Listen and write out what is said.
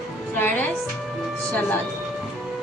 Fried rice, salad.